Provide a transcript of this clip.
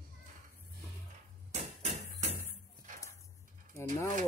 And now